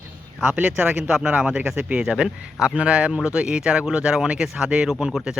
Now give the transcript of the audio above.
আপেলের চারা কিন্তু আপনারা আমাদের কাছে পেয়ে যাবেন। আপনারা মূলত এই চারাগুলো যারা অনেকে ছাদে রোপণ করতে চান।